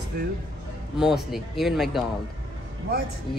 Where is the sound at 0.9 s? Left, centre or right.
Centre.